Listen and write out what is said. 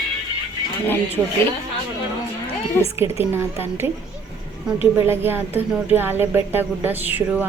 ನಮ್ಮ ಚೋಟಿ ಬಿಸ್ಕಿಟ್ ತಿನ್ನತ್ತಾನ್ರಿ. ನೋಡ್ರಿ, ಬೆಳಗ್ಗೆ ಆತು ನೋಡ್ರಿ, ಅಲ್ಲೇ ಬೆಟ್ಟ ಗುಡ್ಡ ಶುರು.